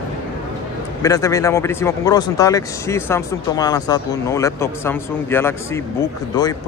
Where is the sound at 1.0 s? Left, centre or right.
Centre.